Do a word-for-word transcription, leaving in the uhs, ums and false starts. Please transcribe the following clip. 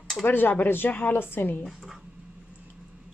وبرجع برجعها على الصينية.